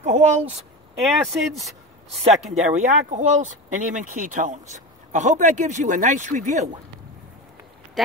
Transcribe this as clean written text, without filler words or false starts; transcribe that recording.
Alcohols, acids, secondary alcohols, and even ketones. I hope that gives you a nice review.